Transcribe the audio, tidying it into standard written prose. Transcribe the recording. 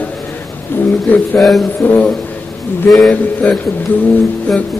उनके फैज़ को देर तक, दूर तक।